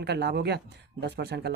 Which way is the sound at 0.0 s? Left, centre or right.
Right.